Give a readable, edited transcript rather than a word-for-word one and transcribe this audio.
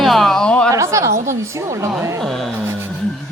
야, 알았어. 아까 나오더니 지금 올라와요.